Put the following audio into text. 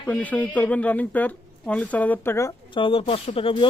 নিতে পারবেন। Running pair only 4000 টাকা, 4500 টাকা।